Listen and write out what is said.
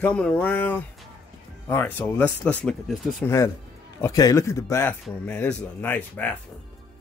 Coming around. All right, so let's look at this. This one had, okay, look at the bathroom, man. This is a nice bathroom.